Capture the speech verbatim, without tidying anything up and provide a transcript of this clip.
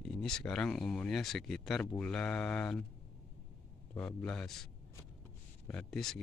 Ini sekarang umurnya sekitar bulan dua belas, berarti sekitar.